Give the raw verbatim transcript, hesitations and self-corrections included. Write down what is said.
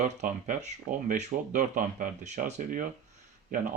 dört amper, on beş volt dört amperde şarj ediyor. Yani.